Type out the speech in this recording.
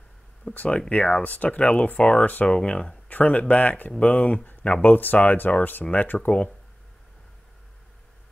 Looks like, yeah, I stuck it out a little far, so I'm gonna trim it back. Boom. Now both sides are symmetrical.